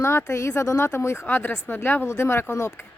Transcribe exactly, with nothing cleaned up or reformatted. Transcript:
Донати і задонатимо їх адресно для Володимира Конопки.